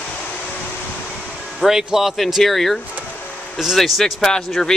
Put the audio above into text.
Gray cloth interior. This is a 6-passenger